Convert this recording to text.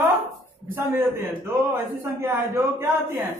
विषम भी होती है। दो ऐसी संख्या है जो क्या होती है?